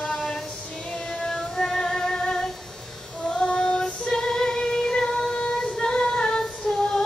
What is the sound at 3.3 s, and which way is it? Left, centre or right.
Female singing, centre.